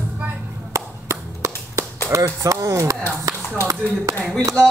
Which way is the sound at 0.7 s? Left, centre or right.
Right.